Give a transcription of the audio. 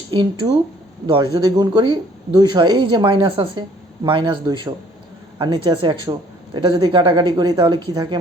Into 10 যদি গুণ করি 200, এই যে মাইনাস আছে, মাইনাস 200, আর নিচে আছে 100। তো এটা যদি কাটাকাটি করি তাহলে কি থাকে?